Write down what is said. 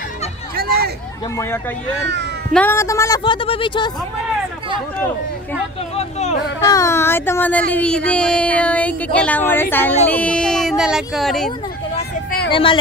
Ya me voy a caer. ¿No van a tomar la foto, pues, bichos? ¡Foto! ¡Foto, foto! Ay, tomando el video. Es que el amor está linda la Corina. Es más.